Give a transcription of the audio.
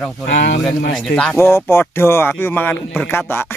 Anu Mas. Wo padha, aku mangan berkat tak.